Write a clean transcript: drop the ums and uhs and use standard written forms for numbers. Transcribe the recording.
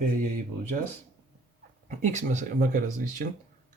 By'yi bulacağız. X makarası için.